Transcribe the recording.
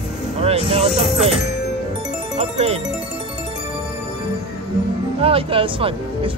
All right, now let's upgrade. Upgrade. I like that, it's fun. It's